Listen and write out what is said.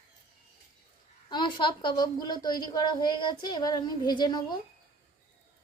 আমার সব কাবাবগুলো তৈরি করা হয়ে গেছে, এবার আমি ভেজে নেব।